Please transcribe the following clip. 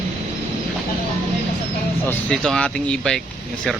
So, dito ang ating e-bike, yung Sir.